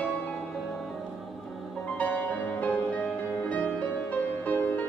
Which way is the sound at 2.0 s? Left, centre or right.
Left.